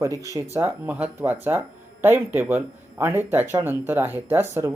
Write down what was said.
परीक्षेचा महत्त्वाचा time table आणि त्याच्यानंतर आहे त्या सर्व.